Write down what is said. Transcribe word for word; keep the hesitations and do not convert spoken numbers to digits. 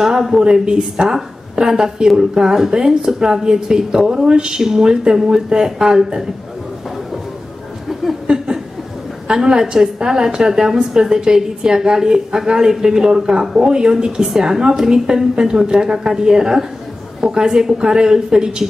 Burebista, Trandafirul Galben, Supraviețuitorul și multe, multe altele. Anul acesta, la cea de-a unsprezecea ediție a Galei, a Galei Premiilor Gapo, Ion Dichiseanu a primit premiul pentru întreaga carieră, ocazie cu care îl felicităm.